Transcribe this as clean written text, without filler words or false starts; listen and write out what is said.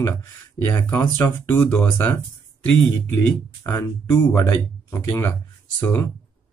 Cost of 2 dosa, 3 idli and 2 vadai. ஓகேங்களா? So